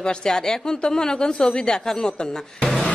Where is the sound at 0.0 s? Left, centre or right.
Left.